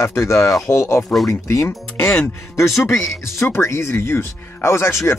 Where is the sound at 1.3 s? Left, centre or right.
Left.